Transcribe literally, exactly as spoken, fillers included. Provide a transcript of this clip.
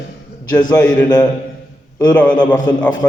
Cezayir'ine, Irak'ına bakın, Afganistan'ına.